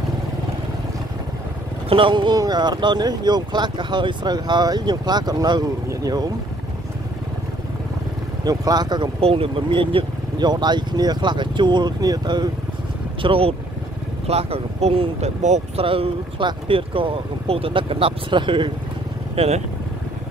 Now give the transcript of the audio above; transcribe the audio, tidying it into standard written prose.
ក្នុងរដូវនេះញោមខ្លះក៏ហើយស្រូវហើយញោមខ្លះក៏នៅញាតិញោមញោមខ្លះក៏កំពុងតែមមាញឹកយកដៃគ្នាខ្លះក៏ជួលគ្នាទៅច្រូតខ្លះក៏កំពុងតែបោកស្រូវខ្លះទៀតក៏កំពុងតែដឹកកណ្ដាប់ស្រូវឃើញទេ។